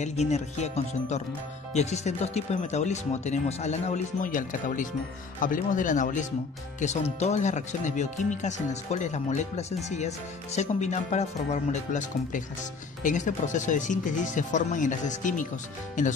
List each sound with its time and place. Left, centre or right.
0.0 s speech: left